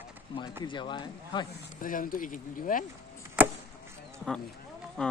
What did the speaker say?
मगर फिर जब आए, हाय। तो एक एक वीडियो है। हाँ।